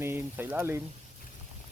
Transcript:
Sa ilalim.